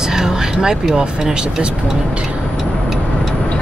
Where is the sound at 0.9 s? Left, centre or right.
Right.